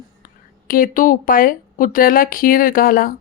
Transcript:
केतू उपाय: कुत्र्याला खीर घाला.